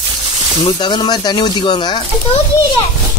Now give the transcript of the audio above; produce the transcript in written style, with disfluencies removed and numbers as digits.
உங்களுக்கு தகுந்த மாதிரி தண்ணி ஊற்றிக்குவாங்க.